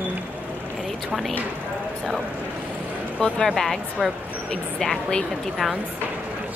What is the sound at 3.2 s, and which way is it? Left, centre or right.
Speech, centre.